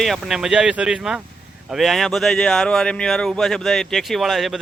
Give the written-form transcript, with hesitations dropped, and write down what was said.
આપણને મજા આવી સર્વિસમાં. હવે અહીંયા બધા જે આરઓ એમની વારો ઊભા છે, બધા ટેક્સીવાળા છે બધા.